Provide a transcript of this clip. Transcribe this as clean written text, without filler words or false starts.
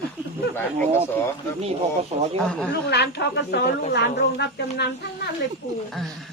ลูกหลานธกส นี่ธกสเยอะเลย ลูกหลานธกสลูกหลานโรงรับจำนำทั้งนั้นเลยปู่